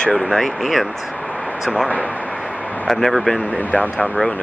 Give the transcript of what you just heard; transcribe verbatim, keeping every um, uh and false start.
Show tonight and tomorrow. I've never been in downtown Roanoke.